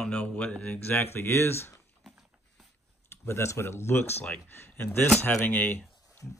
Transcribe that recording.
Don't know what it exactly is, but that's what it looks like. And this having a